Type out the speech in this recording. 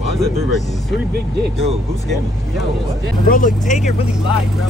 Why is that three records? Three big dicks. Yo, who's scamming? Yo, what? Bro, look, take it really light, bro.